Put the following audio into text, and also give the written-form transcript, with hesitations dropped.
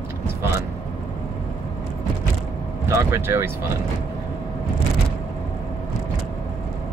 It's fun. Talk with Joey's fun.